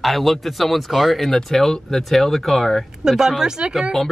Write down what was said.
I looked at someone's car and the tail of the car, The bumper sticker? The bumper